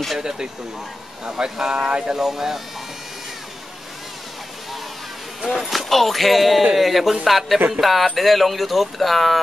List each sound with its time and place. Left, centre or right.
0.2 s speech: right
2.1 s speech: centre
5.4 s speech: centre
5.7 s speech: centre